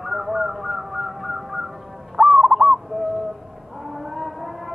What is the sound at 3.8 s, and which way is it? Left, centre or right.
Vehicle, centre.